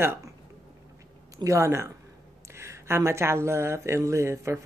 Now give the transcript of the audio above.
Y'all know how much I love and live for.